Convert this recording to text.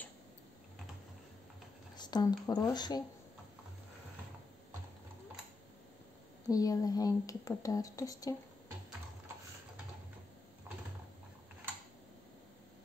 Стан хороший, є легенькі потертості.